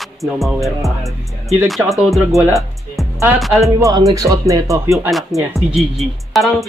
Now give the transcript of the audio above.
No Mawer pa. Hilag tsaka Todrag wala. At alam niyo ba, ang nagsuot nito, yung anak niya, si Gigi. Parang